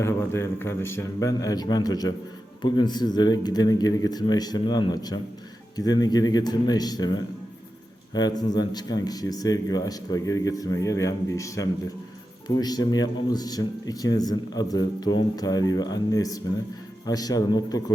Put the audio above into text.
Merhaba değerli kardeşlerim, ben Ercüment Hoca. Bugün sizlere gideni geri getirme işlemini anlatacağım. Gideni geri getirme işlemi hayatınızdan çıkan kişiyi sevgi ve aşkla geri getirmeye yarayan bir işlemdir. Bu işlemi yapmamız için ikinizin adı, doğum tarihi ve anne ismini aşağıda nokta.